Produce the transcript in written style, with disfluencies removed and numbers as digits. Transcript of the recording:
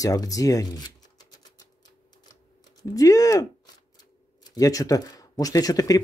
А где они? Где? Я что-то... Может, я что-то перепутал?